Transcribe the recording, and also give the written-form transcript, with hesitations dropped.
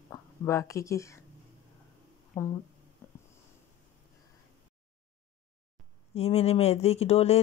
बाकी की हम ये मैंने मैदे की डो ले।